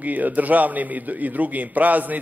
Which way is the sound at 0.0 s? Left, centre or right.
Right.